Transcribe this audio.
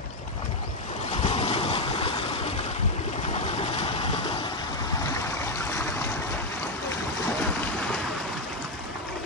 (no speech)